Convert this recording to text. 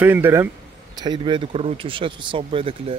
2000 درهم تحيد بها دوك الروتوشات وتصاوب بها داك.